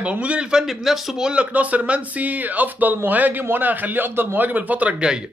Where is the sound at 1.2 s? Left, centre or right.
Right.